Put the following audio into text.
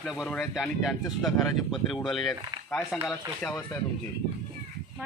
आपल्या बरोबर आहेत, त्यांनी त्यांचे सुद्धा घराचे पत्रे उडालेले आहेत. काय सांगाल, आज कशी अवस्था आहे तुमची?